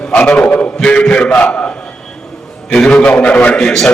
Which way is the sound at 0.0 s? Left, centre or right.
Centre.